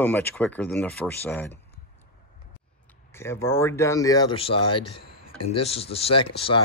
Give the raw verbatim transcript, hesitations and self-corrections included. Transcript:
So much quicker than the first side. Okay, I've already done the other side, and this is the second side.